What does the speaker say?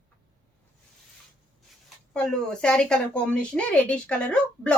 పళ్ళు, sari colour combination reddish colour.